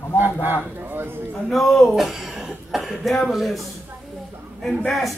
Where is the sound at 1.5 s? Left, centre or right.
Centre.